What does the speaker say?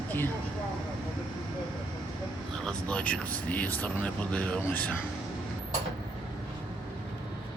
Зараз датчик з тієї сторони подивимося.